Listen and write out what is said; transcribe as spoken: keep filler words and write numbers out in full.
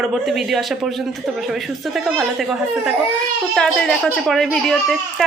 পরবর্তী ভিডিও আসা পর্যন্ত তোমরা সবাই সুস্থ থেকো, ভালো থেকো, হাসতে থাকো। খুব তাড়াতাড়ি দেখা হচ্ছে পরের ভিডিওতে।